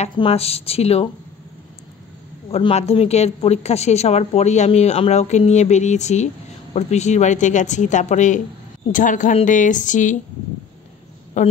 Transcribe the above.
এক মাস ছিল। ওর মাধ্যমিকের পরীক্ষা শেষ হওয়ার পরেই আমরা ওকে নিয়ে বেরিয়েছি, ওর পিসির বাড়িতে গেছি, তারপরে ঝাড়খণ্ডে এসেছি। ওর।